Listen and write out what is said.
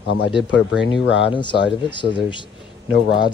I did put a brand new rod inside of it, so there's no rods.